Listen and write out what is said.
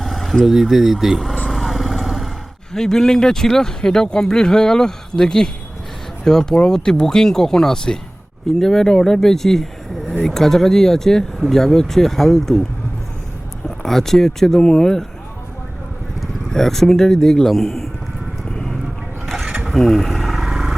দিতে দিতেই। এই বিল্ডিংটা ছিল, এটাও কমপ্লিট হয়ে গেল। দেখি এবার পরবর্তী বুকিং কখন আসে। ইন্ডিয়া একটা অর্ডার পেয়েছি, এই কাছাকাছি আছে, যাবে হচ্ছে হালতু, আছে হচ্ছে তোমার 100 মিটারই দেখলাম।